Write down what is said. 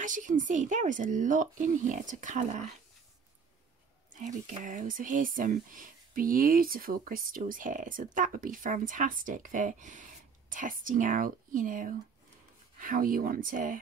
As you can see, there is a lot in here to colour. There we go. So here's some beautiful crystals here. So that would be fantastic for testing out, you know, how you want to